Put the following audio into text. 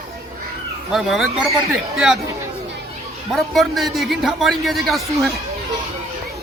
બરોબર, હવે બરોબર દે, બે હાથે બરોબર દેખીને ઠા પાડીને કહે છે કે આ શું હે.